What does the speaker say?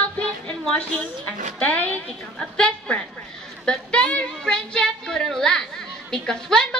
Helping and washing, and they become a best friend. But their friendship couldn't last because when